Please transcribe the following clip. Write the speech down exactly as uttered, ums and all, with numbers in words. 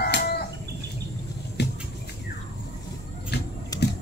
(no speech)